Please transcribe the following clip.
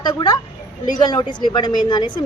కూడా లీగల్ నోటీసులు ఇవ్వడం ఏందనేసి.